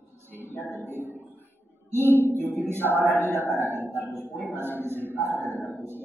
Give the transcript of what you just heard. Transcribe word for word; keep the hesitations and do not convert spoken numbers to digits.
Se seguía de lejos. Y que utilizaba la lira para cantar los poemas. Él es el padre de la poesía.